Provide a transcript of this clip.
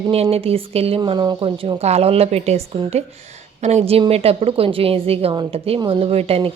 అన్నీ తీసుకెళ్ళి మనం కొంచెం కాలువల్లో పెట్టేసుకుంటే మనకి జిమ్మేటప్పుడు కొంచెం ఈజీగా ఉంటుంది మందు పోయటానికి.